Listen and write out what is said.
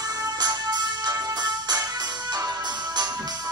(no speech)